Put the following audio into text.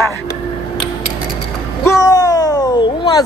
Gol! 1 a